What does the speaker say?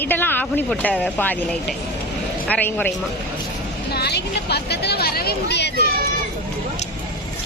லைட்டெல்லாம் of பண்ணி போட்டாவ, பாதி light அரையும் குறையுமா. நாளைக்கு இந்த பக்கத்துல வரவே முடியாது.